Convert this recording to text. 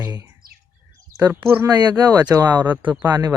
तर पूर्ण या गव्हाच्या वावरात पाणी.